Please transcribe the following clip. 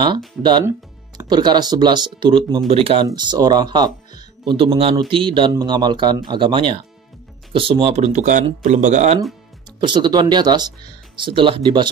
Dan Perkara 11 turut memberikan seorang hak untuk menganuti dan mengamalkan agamanya. Kesemua peruntukan Perlembagaan Persekutuan di atas setelah dibaca.